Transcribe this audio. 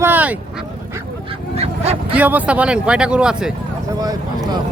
ভাই, কি অবস্থা বলেন, কয়টা গরু আছে?